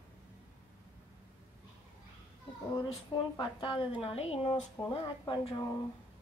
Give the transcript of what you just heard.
இப்போ ஒரு ஸ்பூன் பத்தாததுனால இன்னொரு ஸ்பூனும் ஆட் பண்ணுறோம்.